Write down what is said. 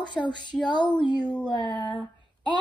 Also show you.